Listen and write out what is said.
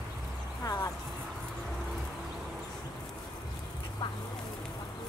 ហៅអត់?